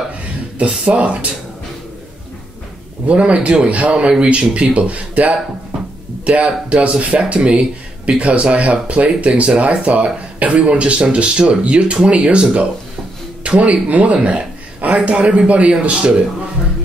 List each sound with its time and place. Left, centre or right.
0.2 s a man's voice: right
3.1 s speech: right